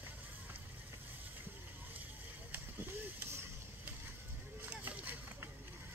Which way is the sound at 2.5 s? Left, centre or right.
Right.